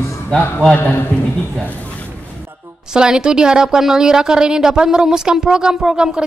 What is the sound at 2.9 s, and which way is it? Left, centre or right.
A woman's voice, centre.